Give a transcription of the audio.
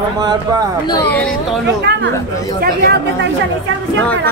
Vamos a dar paja. No. Se ha fijado que esta bicha le dice algo siempre.